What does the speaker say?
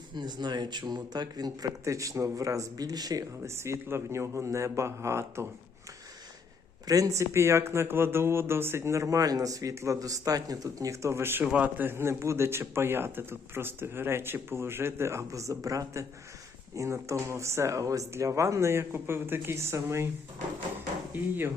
Не знаю, чому так, він практично в раз більший, але світла в нього небагато. В принципі, як на кладову, досить нормально, світла достатньо, тут ніхто вишивати не буде чи паяти, тут просто речі положити або забрати. І на тому все. А ось для ванни я купив такий самий. І його.